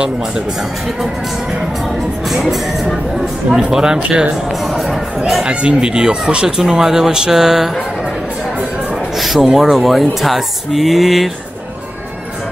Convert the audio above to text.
اومده بودم. امیدوارم که از این ویدیو خوشتون اومده باشه. شما رو با این تصویر.